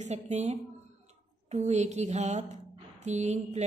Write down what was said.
सकते हैं 2a की घात 3।